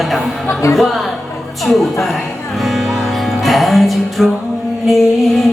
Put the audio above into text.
ดัง One two ไป แต่จากตรงนี้